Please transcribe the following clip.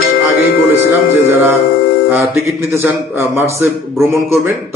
আগেই বলেছিলাম যে যারা টিকিট নিতে চান মার্চে ভ্রমণ করবেন।